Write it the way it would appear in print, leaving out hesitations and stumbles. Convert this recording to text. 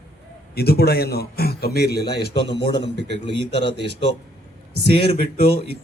ಇದು ಕೂಡ ಏನು ಕಮ್ಮಿ ಇರಲಿಲ್ಲ. ಎಷ್ಟೊಂದು ಮೂಢನಂಬಿಕೆಗಳು ಈ ತರದ್ದು ಎಷ್ಟೋ ಸೇರ್ಬಿಟ್ಟು.